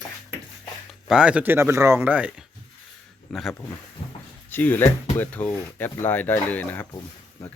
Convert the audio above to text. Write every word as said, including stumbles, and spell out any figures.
ไปสดชื่นเอาเป็นรองได้ นะครับผม ชื่อและเบอร์โทร add ไลน์ได้เลยนะครับผม.